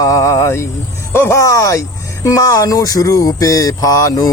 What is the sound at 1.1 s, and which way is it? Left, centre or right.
Music, left.